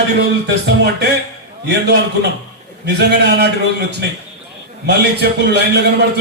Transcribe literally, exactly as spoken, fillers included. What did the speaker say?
రోజులు తెస్తాము అంటే ఏందో అనుకున్నాం. నిజంగానే ఆనాటి రోజులు వచ్చినాయి. మళ్ళీ చెప్పులు లైన్లో కనబడుతున్నాయి.